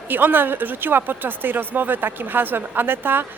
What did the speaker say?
I ona rzuciła podczas tej rozmowy takim hasłem: Aneta,